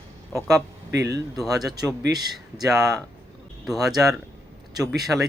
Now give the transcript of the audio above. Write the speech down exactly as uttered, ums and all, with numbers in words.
ওয়াকফ বিল দু হাজার চব্বিশ, যা দু হাজার চব্বিশ সালে।